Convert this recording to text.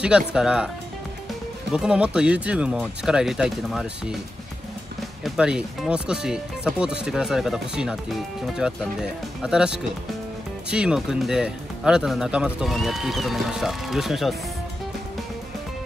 4月から僕ももっと YouTube も力入れたいっていうのもあるし、やっぱりもう少しサポートしてくださる方欲しいなっていう気持ちがあったんで、新しくチームを組んで新たな仲間と共にやっていくことになりました。よろしくお願いします。